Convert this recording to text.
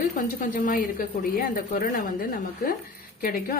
கொஞ்சம் கொஞ்சமா இருக்கக்கூடிய அந்த கொரோனா வந்து நமக்கு கிடைக்கும்.